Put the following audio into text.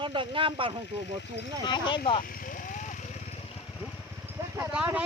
ดอกงามปานของตัวบ่ จูมใหญ่ หาเห็ดบ่ เขาเจ้าได้